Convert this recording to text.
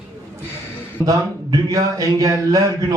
Dünya Engelliler Günü.